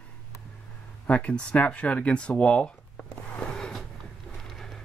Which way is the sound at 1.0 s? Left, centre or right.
Centre.